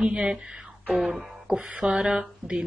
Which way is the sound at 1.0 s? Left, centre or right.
Centre.